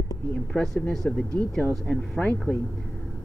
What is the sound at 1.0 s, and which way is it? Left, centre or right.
Speech, left.